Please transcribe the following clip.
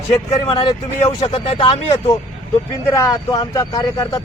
शेतकरी म्हणाले, तुम्ही येऊ शकत नाही तर आम्ही येतो. तो पिंजरा, तो आमचा कार्यकर्ता.